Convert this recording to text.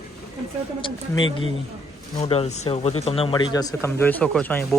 Maggi, noodles એવું બધું તમને મળી જશે. તમે જોઈ શકો છો, અહીં બહુ.